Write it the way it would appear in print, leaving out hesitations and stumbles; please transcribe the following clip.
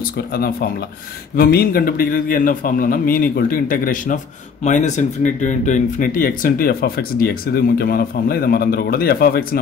Square. அதான் formula. இப்போ மீன் கண்டுபிடிக்கிறதுக்கு என்ன ஃபார்முலானா, mean equal to integration of minus infinity to infinity x into f of x dx. இது முக்கியமான ஃபார்முலா, இதை மறந்துடக்கூடாது. F of X.